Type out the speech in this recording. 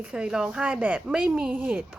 เคยร้องไห้แบบไม่มีเหตุ